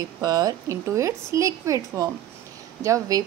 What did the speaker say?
Vapor into its liquid form. जब